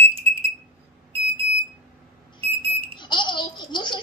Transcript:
Uh-oh, looks like